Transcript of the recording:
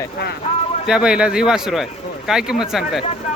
त्या बैलाचं ही वासरू आहे. काय किंमत सांगताय?